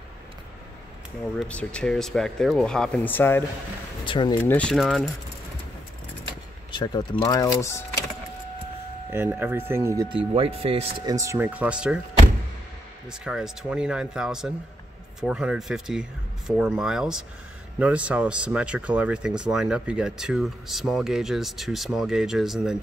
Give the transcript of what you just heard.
No rips or tears back there. We'll hop inside, turn the ignition on, check out the miles and everything. You get the white-faced instrument cluster. This car has 29,454 miles. Notice how symmetrical everything's lined up. You got two small gauges, two small gauges, and then